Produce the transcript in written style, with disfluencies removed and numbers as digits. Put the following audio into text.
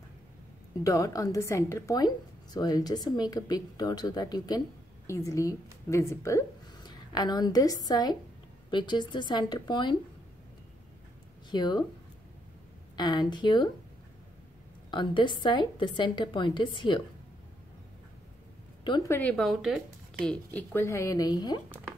dot on the center point. So I'll just make a big dot so that you can easily visible. And on this side, which is the center point, here and here. On this side, the center point is here. Don't worry about it कि equal है या नहीं है.